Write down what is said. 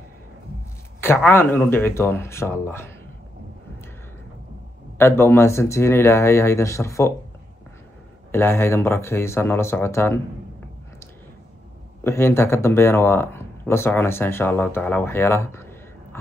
Kacaan inuu dhici doono insha Allah. Aad baa umahadsantihiin. Ilaahay haydin sharfo, Ilaahay haydin barakeeyo saa noola socotaan. Wixii intaa ka dambeeyana waa la soconaysaa insha Allahu tacaala waxyaalaha.